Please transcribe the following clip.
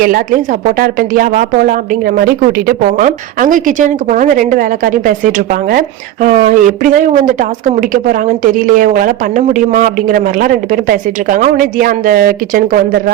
எல்லாத்துலயும் சப்போர்ட்டா இருப்பேன் தியா, வா போலாம் அப்படிங்கிற மாதிரி கூட்டிட்டு போவான். அங்க கிச்சனுக்கு போனா அந்த ரெண்டு வேலைக்காரியும் பேசிட்டு இருப்பாங்க. எப்படிதான் இவங்க இந்த டாஸ்க்கை முடிக்க போறாங்கன்னு தெரியலையே, உங்களால பண்ண முடியுமா அப்படிங்கிற மாதிரிலாம் ரெண்டு பேரும் பேசிட்டு இருக்காங்க. உடனே தியா அந்த கிச்சனுக்கு வந்துடுறா.